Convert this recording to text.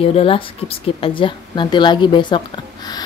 Ya udahlah, skip-skip aja, nanti lagi besok.